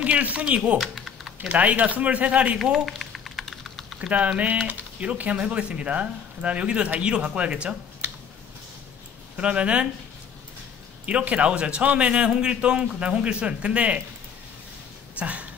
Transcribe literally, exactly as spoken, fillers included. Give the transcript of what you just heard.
홍길순이고 나이가 스물세 살이고 그 다음에 이렇게 한번 해보겠습니다. 그 다음에 여기도 다 이로 바꿔야겠죠? 그러면은 이렇게 나오죠. 처음에는 홍길동, 그 다음 홍길순. 근데 자.